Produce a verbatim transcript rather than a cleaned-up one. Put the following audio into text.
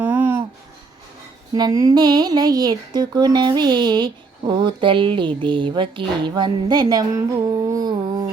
నన్నేల ఎత్తుకొనవే ఓ తల్లి దేవకి వందనంబు.